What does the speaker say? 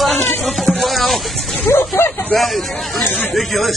Wow. That is ridiculous.